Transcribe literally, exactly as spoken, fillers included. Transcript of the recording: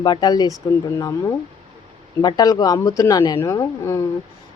బట్టలు తీసుకుంటున్నాము. బట్టలు అమ్ముతున్నా నేను.